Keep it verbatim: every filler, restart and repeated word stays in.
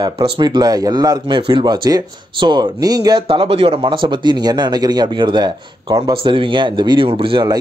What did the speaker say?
Press மீட்டில் எல்லாருக்குமே feel ஆச்சு. ஸோ நீங்கள் தளபதியோட மனசை பற்றி நீங்கள் என்ன நினைக்கிறீங்க அப்படிங்கிறத கமெண்ட் பாக்ஸ் தெரிவிங்க. இந்த வீடியோ உங்களுக்கு பிடிச்சா லைக்.